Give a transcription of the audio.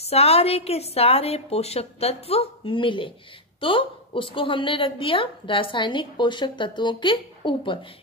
सारे के सारे पोषक तत्व मिले। तो उसको हमने रख दिया रासायनिक पोषक तत्वों के ऊपर।